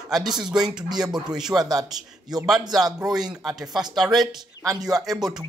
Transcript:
And this is going to be able to ensure that your birds are growing at a faster rate and you are able to